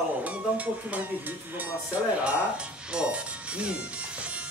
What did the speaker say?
Ó, vamos dar um pouquinho mais de ritmo, vamos acelerar. Ó, 1.